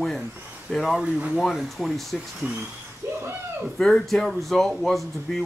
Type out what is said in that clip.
Win. They had already won in 2016. The fairy tale result wasn't to be.